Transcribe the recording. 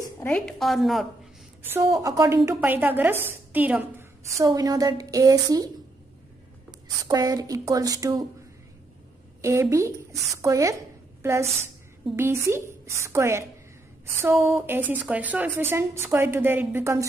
Right or not? So according to Pythagoras theorem, so we know that AC square equals to AB square plus BC square. So AC square. So if we send square to there, it becomes